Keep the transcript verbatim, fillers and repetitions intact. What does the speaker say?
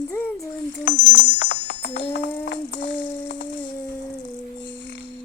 Dın dın dın dın. Dın dın.